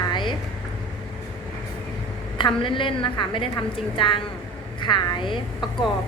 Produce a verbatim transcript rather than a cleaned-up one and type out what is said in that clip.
าย ทำเล่นๆนะคะ ไม่ได้ทำจริงจัง ขายประกอบ